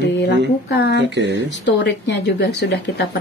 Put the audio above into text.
Dilakukan. Storage-nya juga sudah kita